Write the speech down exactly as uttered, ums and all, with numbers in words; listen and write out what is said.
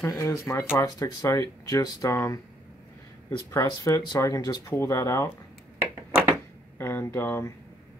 Is my plastic sight just um, is press fit, so I can just pull that out and um,